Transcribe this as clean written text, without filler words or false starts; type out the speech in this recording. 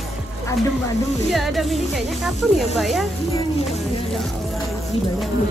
Adem-adem. Iya, ada ini kayaknya katun ya, Mbak ya. Iya. Ini banyak.